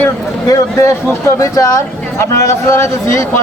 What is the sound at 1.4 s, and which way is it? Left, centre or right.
Speech, left.